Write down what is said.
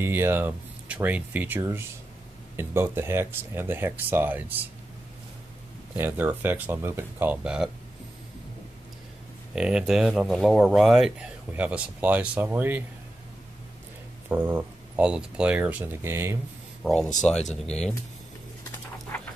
The terrain features in both the hex and the hex sides and their effects on movement and combat. And then on the lower right, we have a supply summary for all of the players in the game, or all the sides in the game.